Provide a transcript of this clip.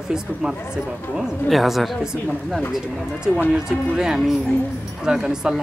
Facebook मार्फत चाहिँ भएको हो। ए हजुर। फेसबुक मार्फत हामी भेट हुँदा चाहिँ 1 इयर चाहिँ पुरै हामी कुराकानी सल्लाह।